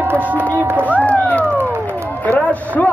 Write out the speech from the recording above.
Пошумим, пошумим. Хорошо.